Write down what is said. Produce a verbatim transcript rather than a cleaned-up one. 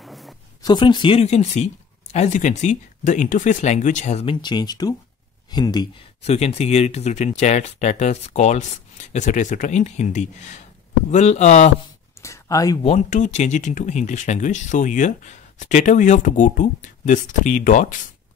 So friends, here you can see, as you can see, the interface language has been changed to Hindi. So you can see here it is written chat, status, calls, et cetera, et cetera in Hindi. Well, uh, I want to change it into English language. So here straight away you have to go to this three dots.